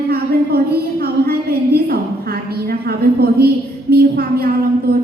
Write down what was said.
นะคะเป็นโคที่เขาให้เป็นที่สองคลาสนี้นะคะ เป็นโคที่มีความยาวลำตัว